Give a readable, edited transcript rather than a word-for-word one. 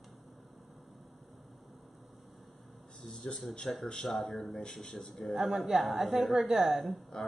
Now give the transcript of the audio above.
She's just going to check her shot here to make sure she has a good. Yeah, I think we're good. All